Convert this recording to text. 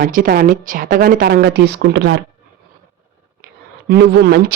మంచితనాన్ని చేతగాని తరంగా తీసుకుంటున్నారు. నువ్వు మంచి.